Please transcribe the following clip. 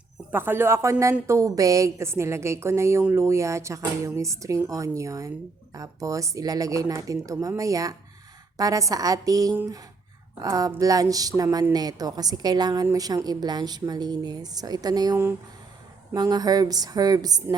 Pakulo ako ng tubig, tapos nilagay ko na yung luya tsaka yung spring onion. Tapos ilalagay natin to mamaya para sa ating blanch naman neto kasi kailangan mo siyang i-blanch malinis. So ito na yung mga herbs na.